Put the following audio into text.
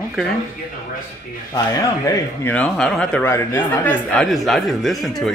Okay. He's getting a recipe. I am. Hey, you know, I don't have to write it down. I just listen to it.